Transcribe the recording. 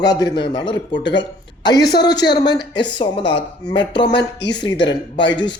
പോകാതിരുന്നതെന്നാണ് റിപ്പോർട്ടുകൾ. ISRO chairman S Somanath, Metro Man E Sreedharan, Byju's.